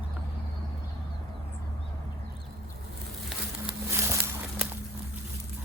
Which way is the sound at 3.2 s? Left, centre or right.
Centre.